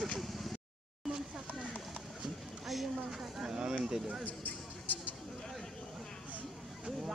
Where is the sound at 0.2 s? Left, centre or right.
Centre.